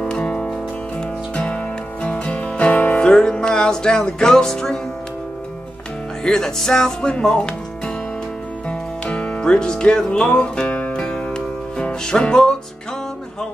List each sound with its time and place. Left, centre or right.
0.0 s music: centre
6.2 s speech: centre
8.6 s music: left